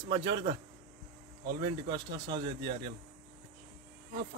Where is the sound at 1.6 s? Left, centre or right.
Centre.